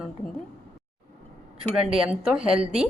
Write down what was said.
ఉంటుంది. చూడండి, ఎంతో హెల్దీ.